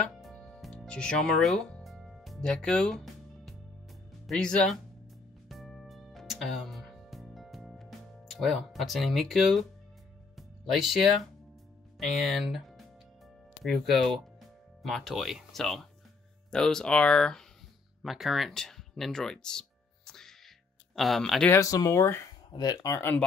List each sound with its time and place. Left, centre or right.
0.6 s music: centre
0.8 s speech: centre
1.9 s music: centre
4.3 s speech: centre
5.5 s music: centre
12.0 s speech: centre
18.0 s speech: centre
20.1 s music: centre
20.9 s speech: centre
21.5 s speech: left
22.5 s speech: left